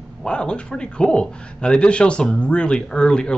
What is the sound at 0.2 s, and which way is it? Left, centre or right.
Speech, left.